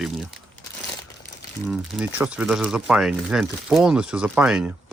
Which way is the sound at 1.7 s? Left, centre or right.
Centre.